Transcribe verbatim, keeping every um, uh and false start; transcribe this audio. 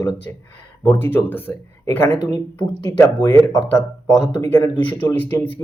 হচ্ছে, ভর্তি চলতেছে। এখানে তুমি প্রতিটা বইয়ের, অর্থাৎ পদার্থবিজ্ঞানের দুইশো চল্লিশটি এমসিকিউ।